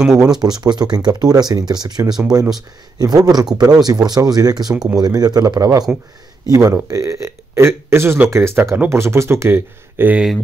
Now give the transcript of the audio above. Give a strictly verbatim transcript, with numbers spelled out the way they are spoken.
Muy buenos, por supuesto que en capturas, en intercepciones son buenos, en fumbles recuperados y forzados diría que son como de media tabla para abajo. Y bueno, eh, eh, eso es lo que destaca, ¿no? Por supuesto que en